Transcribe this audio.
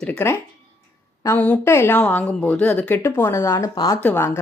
எடுத்துருக்கிறேன். நாம் முட்டையெல்லாம் வாங்கும்போது அது கெட்டு போனதான்னு பார்த்து வாங்க.